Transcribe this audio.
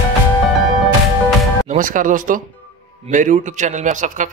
नमस्कार दोस्तों, मेरे YouTube channel में आप सबका।